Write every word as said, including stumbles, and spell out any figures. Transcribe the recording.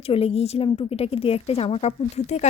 চলে গিয়েছিলাম টুকিটাকি দু একটা জামা কাপড় ধুতে।